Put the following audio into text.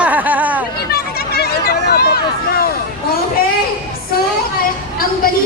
Okay, so ang balita.